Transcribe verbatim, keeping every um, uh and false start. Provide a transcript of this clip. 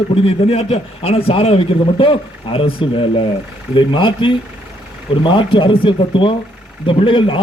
குடிநீர் தனியாற்ற, ஆனா சாராயம் வைக்கிறது மட்டும் அரசு வேலை. இதை மாற்றி ஒரு மாற்று அரசியல் தத்துவம். இந்த பிள்ளைகள்.